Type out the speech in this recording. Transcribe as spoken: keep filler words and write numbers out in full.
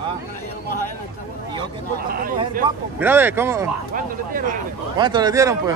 Mira, ve, ¿cómo? ¿Cuánto le dieron, pues?